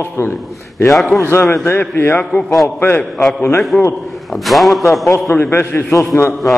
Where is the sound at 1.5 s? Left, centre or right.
Left.